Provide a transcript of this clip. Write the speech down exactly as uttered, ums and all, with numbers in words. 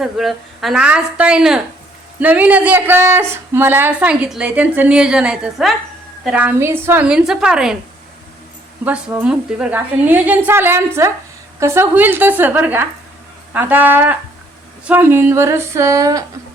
सगळं. आणि आज ताईनं नवीनच एकच मला सांगितलंय, त्यांचं नियोजन आहे तसं. तर आम्ही स्वामींचं पारायण बसवा म्हणतोय बरं का. असं नियोजन चालू आहे आमचं, कसं होईल तसं बरं का. आता स्वामींवरच.